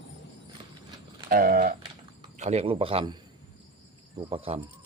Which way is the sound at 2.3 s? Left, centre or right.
Right.